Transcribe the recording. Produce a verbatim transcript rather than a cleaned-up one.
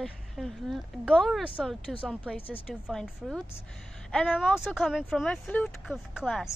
Go to some places to find fruits, and I'm also coming from my flute class.